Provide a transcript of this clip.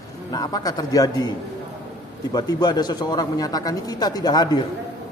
Nah, apakah terjadi? Tiba-tiba ada seseorang menyatakan Nikita tidak hadir.